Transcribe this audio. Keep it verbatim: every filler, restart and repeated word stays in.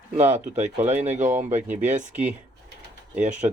No a tutaj kolejny gołąbek niebieski. Jeszcze.